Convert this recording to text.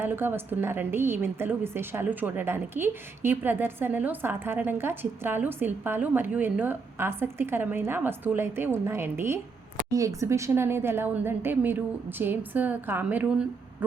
వస్తున్నారండి ఈ వింతలు విశేషాలు చూడడానికి. ఈ ప్రదర్శనలో సాధారణంగా చిత్రాలు, శిల్పాలు మరియు ఎన్నో ఆసక్తికరమైన వస్తువులు అయితే ఉన్నాయండి. ఈ ఎగ్జిబిషన్ అనేది ఎలా ఉందంటే మీరు జేమ్స్ కామెరూన్.